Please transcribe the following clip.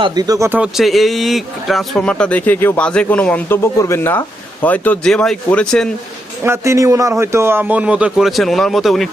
দ্বিতীয় কথা হচ্ছে, এই ট্রান্সফরমারটা দেখে কেউ বাজে কোনো মন্তব্য করবেন না। হয়তো যে ভাই করেছেন তিনি ওনার হয়তো মন মতো করেছেন, ওনার মতো উনি।